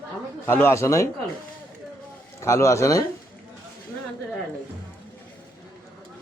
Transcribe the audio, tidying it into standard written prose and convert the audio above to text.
খালু আসে নাই? খালু আসে নাই? না।